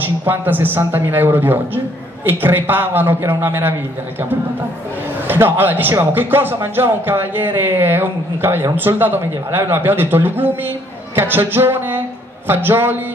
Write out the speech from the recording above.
50-60 mila euro di oggi e crepavano, che era una meraviglia nel campo di battaglia. No, allora dicevamo che cosa mangiava un cavaliere, un soldato medievale. Allora abbiamo detto legumi, cacciagione, fagioli.